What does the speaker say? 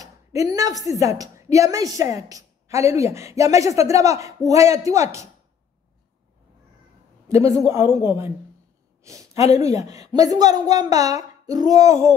De nafsi zatru, de ya maesha yatru. Haleluya. Ya maesha, c'est-à-dire amba uhayati watru. De Mwezi Mungu arongoa pvanu. Haleluya. Mwezi Mungu arongoa amba roho.